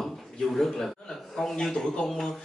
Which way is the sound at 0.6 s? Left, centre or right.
Centre.